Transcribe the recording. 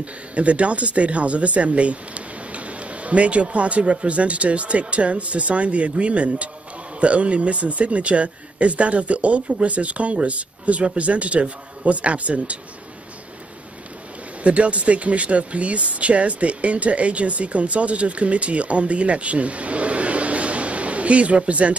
In the Delta State House of Assembly. Major party representatives take turns to sign the agreement. The only missing signature is that of the All Progressives Congress, whose representative was absent. The Delta State Commissioner of Police chairs the Interagency Consultative Committee on the election. He is represented